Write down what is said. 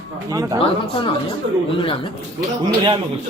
1인당. 13,000원 아니야? 오늘 하면? 오늘 하면 그렇지.